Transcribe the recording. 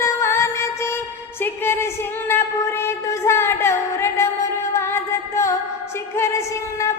वाण्याची. शिखर शिंगणापुरी तुझा डौर डमरू वाजतो, शिखर शिंगणापुरी.